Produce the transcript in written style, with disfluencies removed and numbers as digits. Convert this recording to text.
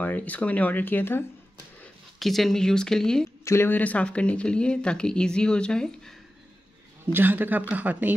और इसको मैंने ऑर्डर किया था किचन में यूज़ के लिए, चूल्हे वगैरह साफ़ करने के लिए, ताकि इजी हो जाए, जहाँ तक आपका हाथ नहीं।